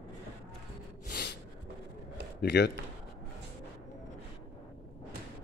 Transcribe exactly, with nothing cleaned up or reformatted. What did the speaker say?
You good?